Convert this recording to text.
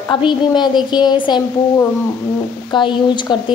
अभी भी मैं देखिए शैम्पू का यूज करती।